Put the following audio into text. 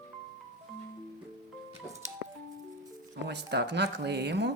Ось так наклеїмо.